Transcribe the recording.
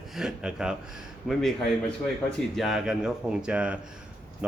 นะครับ ไม่มีใครมาช่วยเขาฉีดยากันก็คงจะ